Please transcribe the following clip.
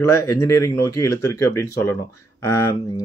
Engineering நோக்கி இழுத்துருக்கு அப்படின்னு சொல்லணும்.